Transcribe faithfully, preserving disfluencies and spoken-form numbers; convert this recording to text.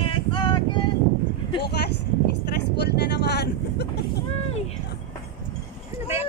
Again. Bukas, stressful na naman. Ay. Ano ba?